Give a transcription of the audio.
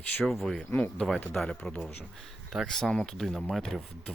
Якщо ви, ну, давайте далі продовжу. Так само туди на метрів.